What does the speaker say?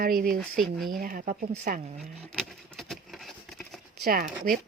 รีวิวสิ่งนี้นะคะป้าปุ้มสั่งมา จากเว็บ